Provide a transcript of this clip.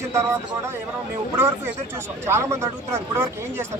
తర్వాత కూడా ఏమైనా మేము ఇప్పటి వరకు ఎదురు చూసాం. చాలా మంది అడుగుతున్నారు ఇప్పటి వరకు ఏం చేస్తారు.